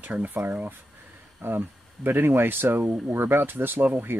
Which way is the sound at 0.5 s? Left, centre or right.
Right.